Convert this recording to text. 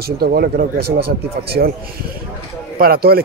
200 goles, creo que es una satisfacción para todo el